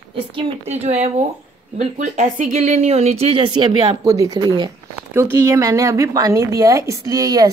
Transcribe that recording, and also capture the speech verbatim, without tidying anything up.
इसकी मिट्टी जो है वो बिल्कुल ऐसी गीली नहीं होनी चाहिए जैसी अभी आपको दिख रही है, क्योंकि ये मैंने अभी पानी दिया है इसलिए ये।